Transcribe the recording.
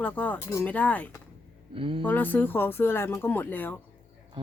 เราก็อยู่ไม่ได้ เพราะเราซื้อของซื้ออะไรมันก็หมดแล้ว